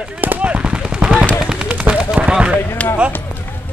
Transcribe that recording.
Huh?